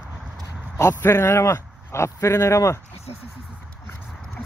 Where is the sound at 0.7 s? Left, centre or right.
Left.